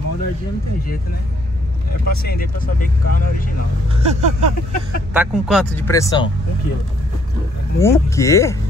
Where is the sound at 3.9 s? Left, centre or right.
Centre.